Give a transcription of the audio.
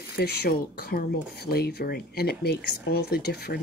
Artificial caramel flavoring, and it makes all the difference.